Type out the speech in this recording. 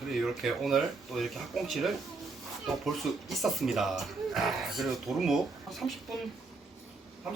그리고 이렇게 오늘 또 이렇게 학공치를 또 볼 수 있었습니다. 그리고 도루묵 30분.